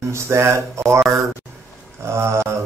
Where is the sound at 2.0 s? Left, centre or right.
Right.